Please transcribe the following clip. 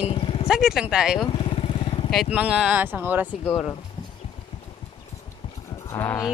Saglit lang tayo. Kahit mga isang oras siguro. Okay.